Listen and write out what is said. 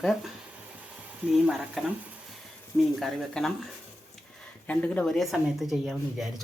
മീൻ വറക്കണം, മീൻ കറി വെക്കണം, രണ്ടും കൂടെ ഒരേ സമയത്ത് ചെയ്യാമെന്ന് വിചാരിച്ചു.